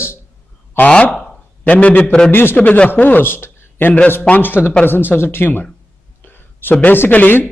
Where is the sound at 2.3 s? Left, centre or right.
Left.